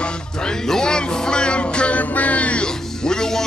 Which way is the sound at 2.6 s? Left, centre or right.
Centre.